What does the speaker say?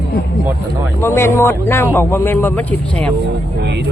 หมดแต่น้อย บ่แม่นหมดนางบอกบ่แม่นหมดมันสิแสบ ดูขุย